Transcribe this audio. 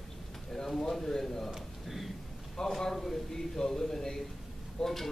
And I'm wondering, how hard would it be to eliminate corporations?